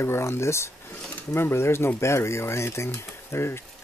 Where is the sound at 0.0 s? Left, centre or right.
Left.